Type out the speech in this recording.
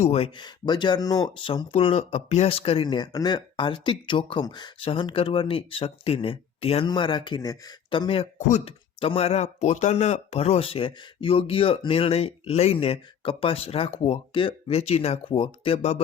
હોય, બજારનો સંપૂર્ણ અભ્યાસ કરીને અને આર્થિક જોખમ સહન કરવાની શક્તિને ધ્યાનમાં રાખીને તમે ખુદ તમારા પોતાના ભરોસે યોગ્ય નિર્ણય લઈને કપાસ રાખવો કે વેચી નાખવો તે બાબત.